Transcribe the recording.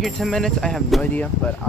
Here 10 minutes, I have no idea, but